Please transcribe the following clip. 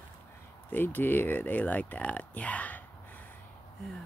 They do. They like that. Yeah. Yeah.